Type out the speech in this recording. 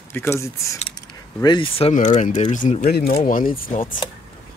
Because it's really summer and there isn't really no one, it's not.